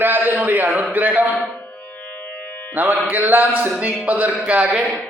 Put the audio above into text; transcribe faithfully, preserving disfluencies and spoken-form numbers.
ராஜனுடைய அனுக்கிரகம் நமக்கெல்லாம் சித்திப்பதற்காக.